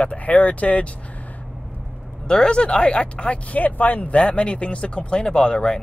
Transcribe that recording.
Got the heritage. There isn't, I can't find that many things to complain about it right